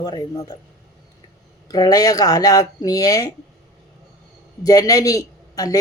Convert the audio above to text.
പറയുന്നത്. പ്രളയകാലാഗ്നിയെ ജനനി.